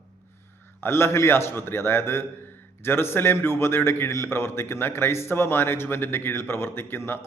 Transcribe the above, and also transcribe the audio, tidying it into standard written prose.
അൽ Ahli ആശുപത്രി, അതായത് Jerusalem രൂപതയുടെ കീഴിൽ പ്രവർത്തിക്കുന്ന, ക്രൈസ്തവ മാനേജ്മെന്റിന്റെ കീഴിൽ പ്രവർത്തിക്കുന്ന